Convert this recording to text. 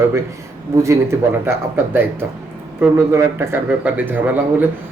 বুঝিয়ে নিতে বলাটা আপনার দায়িত্ব। প্রণোদনার টাকার ব্যাপারে ঝামেলা হলে।